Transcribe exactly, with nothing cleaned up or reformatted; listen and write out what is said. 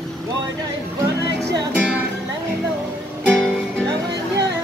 Ngồi đây với anh chẳng lẻ loi, lòng anh nhớ.